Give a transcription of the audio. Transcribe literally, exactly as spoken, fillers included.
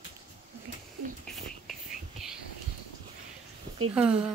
Kay.